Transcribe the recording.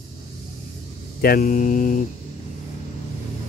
Dan.